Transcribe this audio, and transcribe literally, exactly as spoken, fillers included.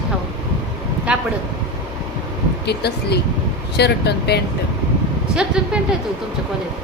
हो कापड. की तसली शर्ट आणि पॅन्ट. शर्ट आणि पॅन्ट आहे तो तुमच्या कॉलेज.